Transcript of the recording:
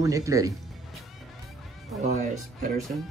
Nick Leddy. Elias Pettersson.